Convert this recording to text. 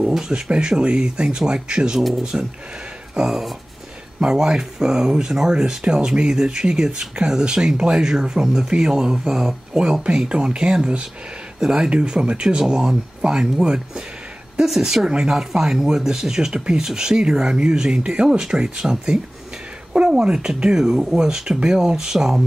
Especially things like chisels. And my wife, who's an artist, tells me that she gets kind of the same pleasure from the feel of oil paint on canvas that I do from a chisel on fine wood. This is certainly not fine wood. This is just a piece of cedar I'm using to illustrate something. What I wanted to do was to build some